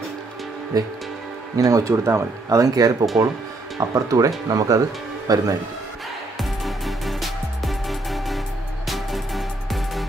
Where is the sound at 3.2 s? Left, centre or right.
Right.